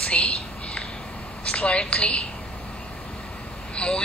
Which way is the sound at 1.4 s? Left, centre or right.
Left.